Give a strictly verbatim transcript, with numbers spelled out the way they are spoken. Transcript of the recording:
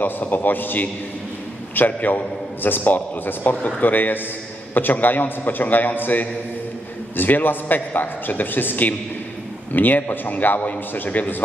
Osobowości czerpią ze sportu, ze sportu, który jest pociągający, pociągający z wielu aspektach. Przede wszystkim mnie pociągało i myślę, że wielu z